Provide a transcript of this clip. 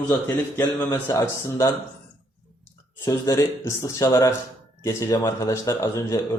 Telif gelmemesi açısından sözleri ıslık çalarak geçeceğim arkadaşlar. Az önce.